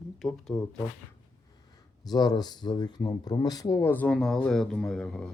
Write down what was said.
Ну, тобто так. Зараз за вікном промислова зона, але я думаю,